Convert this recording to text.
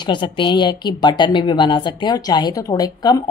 कर सकते हैं या कि बटर में भी बना सकते हैं, और चाहे तो थोड़े कम।